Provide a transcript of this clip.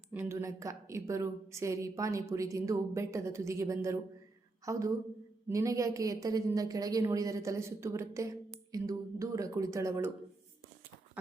ಎಂದು ನಕ್ಕ. ಇಬ್ಬರೂ ಸೇರಿ ಪಾನಿಪುರಿ ತಿಂದು ಬೆಟ್ಟದ ತುದಿಗೆ ಬಂದರು. ಹೌದು, ನಿನಗ್ಯಾಕೆ ಎತ್ತರದಿಂದ ಕೆಳಗೆ ನೋಡಿದರೆ ತಲೆ ಸುತ್ತು ಬರುತ್ತೆ ಎಂದು ದೂರ ಕುಳಿತಳವಳು.